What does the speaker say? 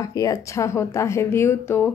काफ़ी अच्छा होता है व्यू। तो।